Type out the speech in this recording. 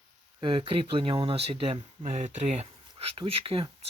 Кріплення у нас йде три штучки.